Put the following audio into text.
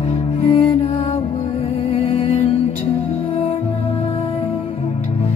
In a winter night.